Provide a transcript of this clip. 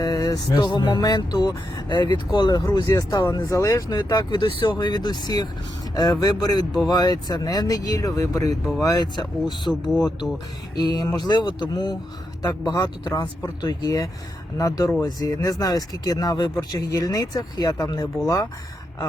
З того моменту, відколи Грузія стала незалежною, так, від усього і від усіх, вибори відбуваються не в неділю, вибори відбуваються у суботу. І, можливо, тому так багато транспорту є на дорозі. Не знаю, скільки на виборчих дільницях, я там не була.